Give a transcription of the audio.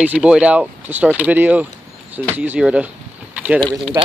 La-Z-Boy out to start the video so it's easier to get everything back.